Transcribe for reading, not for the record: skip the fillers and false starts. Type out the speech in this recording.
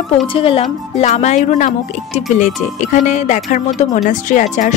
পৌঁছে গেলাম লামায়ুরু নামক একটি ভিলেজে। এখানে দেখার মতো মনাস্ট্রি আছে আর